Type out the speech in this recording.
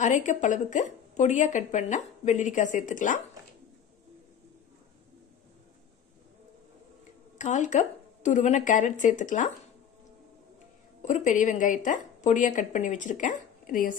அரை கப் அளவுக்கு பொடியாக கட் பண்ண வெள்ளரிக்காய் சேர்த்துக்கலாம். 1/4 கப் துருவன கேரட் சேர்த்துக்கலாம். ஒரு பெரிய வெங்காயத்தை பொடியாக கட் பண்ணி வச்சுருக்கேன், இதையும்.